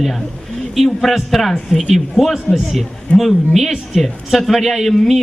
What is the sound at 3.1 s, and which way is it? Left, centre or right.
Speech, left.